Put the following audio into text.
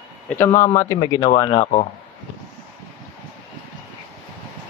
Ito mga mati, may ginawa na ako.